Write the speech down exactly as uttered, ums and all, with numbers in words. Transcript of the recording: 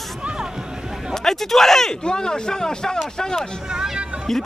Allez, Titou, allez. Toi, lâche, lâche, lâche, lâche. Il est